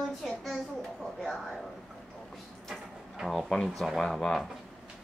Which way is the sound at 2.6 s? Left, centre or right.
Centre.